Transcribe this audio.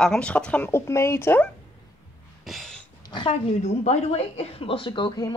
Armsgat gaan opmeten. Ga ik nu doen. By the way, was ik ook helemaal.